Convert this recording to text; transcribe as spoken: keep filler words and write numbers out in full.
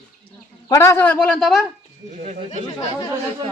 কটা আছে ভাই বলেন তো আবার?